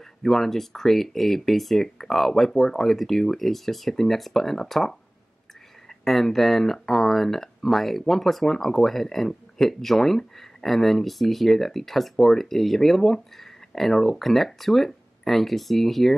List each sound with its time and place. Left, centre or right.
0.2 s speech: centre